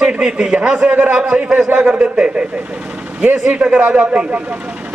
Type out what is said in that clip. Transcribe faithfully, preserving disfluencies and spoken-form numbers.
Seat दी थी। यहां से अगर आप सही फैसला कर देते, ये सीट अगर आ जाती।